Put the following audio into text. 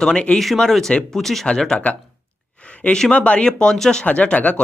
বর্তমানে এই সীমা রয়েছে 25,000 টাকা। এই সীমা বাড়িয়ে 50,000 টাকা।